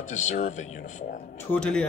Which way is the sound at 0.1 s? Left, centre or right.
Left.